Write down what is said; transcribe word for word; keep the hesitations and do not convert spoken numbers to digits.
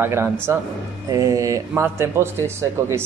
Fragranza, eh, ma al tempo stesso ecco che.